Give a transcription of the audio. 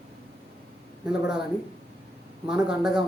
నిలబడాలని, మనకు అండగా.